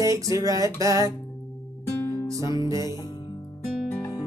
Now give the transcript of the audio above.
Takes it right back someday.